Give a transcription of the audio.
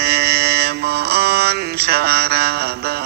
মন সারা।